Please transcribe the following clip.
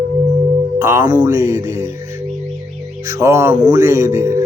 আমূলে দেশ, সমূলে দেশ।